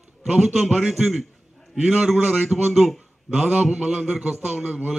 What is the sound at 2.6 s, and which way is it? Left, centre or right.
Speech, centre.